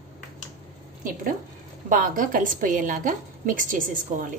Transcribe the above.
ఇప్పుడు బాగా కలిసిపోయేలాగా మిక్స్ చేసేసుకోవాలి.